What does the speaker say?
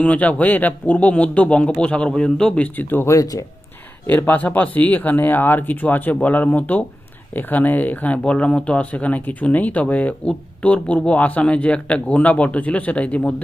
নিম্নচাপ হয়ে এটা পূর্ব মধ্য বঙ্গোপসাগর পর্যন্ত বিস্তৃত হয়েছে। এর পাশাপাশি এখানে আর কিছু আছে বলার মতো, এখানে এখানে বলার মতো আর সেখানে কিছু নেই। তবে উত্তর পূর্ব আসামে যে একটা ঘূর্ণাবর্ত ছিল সেটা ইতিমধ্যে।